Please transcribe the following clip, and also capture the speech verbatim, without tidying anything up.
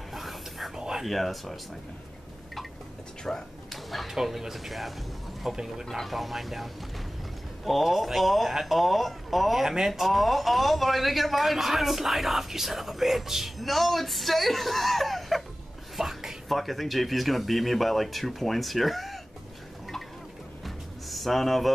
Knock out the purple one. Yeah, that's what I was thinking. It's a trap. Totally was a trap. Hoping it would knock all mine down. Oh, Just like oh, that. oh, oh. Damn it. Oh, oh, but I didn't get mine Come on, too. slide off, you son of a bitch. No, it stayed there. Fuck. Fuck, I think J P's gonna beat me by like two points here. Son of a